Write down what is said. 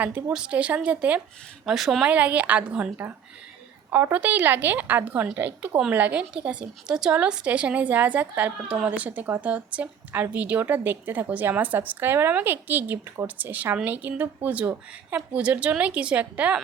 Shantipur station যেতে সময় লাগে আধ ঘন্টা, অটোতেই লাগে আধ ঘন্টা, একটু কম লাগে, ঠিক আছে। তো চলো স্টেশনে যাওয়া যাক, তারপর তোমাদের সাথে কথা হচ্ছে। আর ভিডিওটা দেখতে থাকো যে আমার সাবস্ক্রাইবার আমাকে কী গিফট করছে। সামনেই কিন্তু পুজো, হ্যাঁ পুজোর জন্যই কিছু একটা।